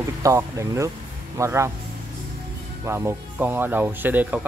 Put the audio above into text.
Victor đèn nước Marantz và một con đầu CD cao cấp.